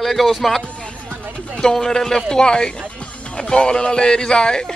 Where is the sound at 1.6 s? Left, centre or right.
Centre.